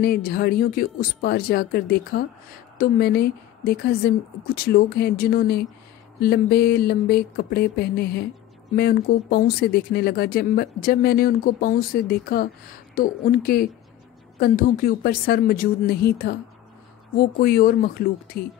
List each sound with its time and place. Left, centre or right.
0.0 s speech: left